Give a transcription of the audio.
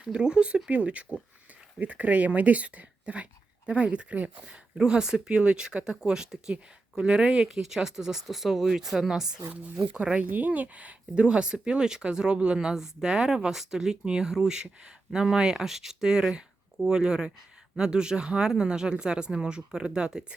Другу сопілочку відкриємо. Йди сюди, давай, давай відкриємо. Друга сопілочка також такі кольори, які часто застосовуються у нас в Україні. Друга сопілочка зроблена з дерева столітньої груші. Вона має аж 4 кольори. Вона дуже гарна, на жаль, зараз не можу передати ці.